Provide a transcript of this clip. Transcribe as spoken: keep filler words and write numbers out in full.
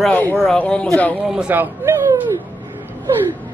We're out, we're out, we're almost out, we're almost out. No.